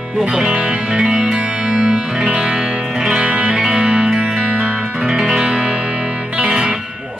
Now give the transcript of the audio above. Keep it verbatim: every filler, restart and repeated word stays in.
Luonto.